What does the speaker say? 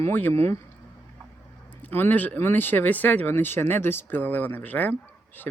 Йому. Вони ще висять, вони ще не доспіли, але вони вже. Ще.